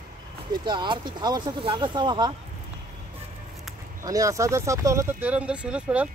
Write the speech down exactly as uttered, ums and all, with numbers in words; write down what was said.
एक आठ ते दहा वर्षाचा राग असावा हा. आणि असा जर साप चावला तर देरंदर सुलच पडेल.